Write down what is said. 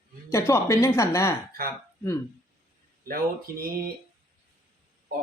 จะชอบเป็นจังซั่นนะ ครับ อืม แล้วทีนี้